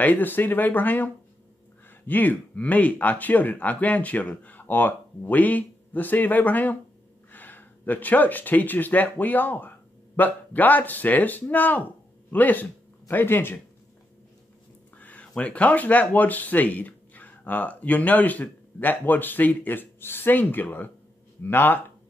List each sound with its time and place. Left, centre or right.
0.0 s speech: left
15.0 s speech: left